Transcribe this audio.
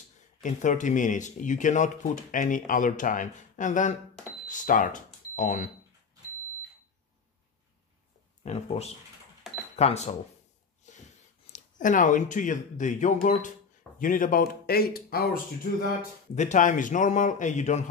In 30 minutes. You cannot put any other time. And then start on. And of course, cancel. And now into the yogurt. You need about 8 hours to do that. The time is normal and you don't